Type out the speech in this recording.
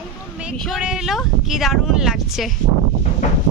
মেঘ করে এলো, কি দারুণ লাগছে।